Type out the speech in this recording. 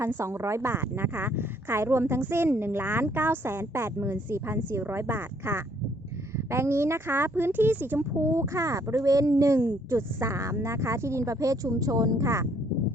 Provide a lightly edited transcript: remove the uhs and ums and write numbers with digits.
1,200 บาทนะคะ ขายรวมทั้งสิ้น 1,984,400 บาทค่ะ แปลงนี้นะคะพื้นที่สีชมพูค่ะ บริเวณ 1.3 นะคะ ที่ดินประเภทชุมชนค่ะ